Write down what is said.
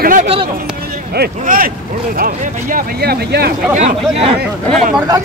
भैया भैया भैया भैया।